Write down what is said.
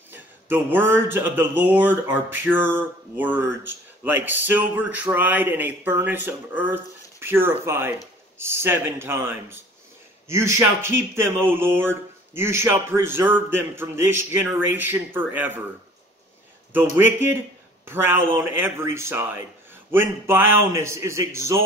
The words of the Lord are pure words, like silver tried in a furnace of earth, purified 7 times. You shall keep them, O Lord. You shall preserve them from this generation forever. The wicked prowl on every side. When vileness is exalted.